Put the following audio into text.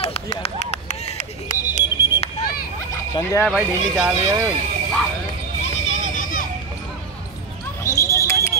संजय भाई ढीली चाल रही है भाई।